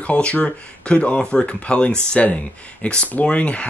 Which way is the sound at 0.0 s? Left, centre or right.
Left.